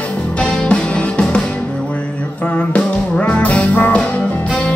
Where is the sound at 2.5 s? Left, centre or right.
Left.